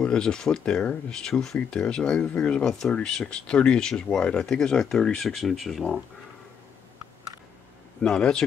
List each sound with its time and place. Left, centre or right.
0.0 s speech: centre
8.0 s speech: centre